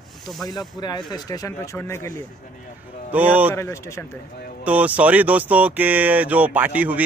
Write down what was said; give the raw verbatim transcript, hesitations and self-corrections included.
तो भाई लोग पूरे आए थे स्टेशन पे छोड़ने के लिए, तो रेलवे स्टेशन पे। तो सॉरी दोस्तों के जो पार्टी हुई।